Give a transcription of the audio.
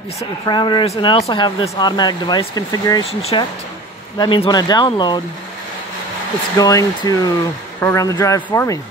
You set your parameters, and I also have this automatic device configuration checked. That means when I download, it's going to program the drive for me.